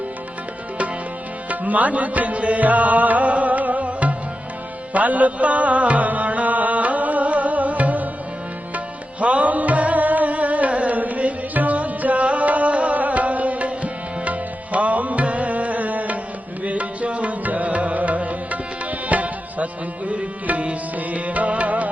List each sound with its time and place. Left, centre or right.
1.5 s music: right
9.2 s music: right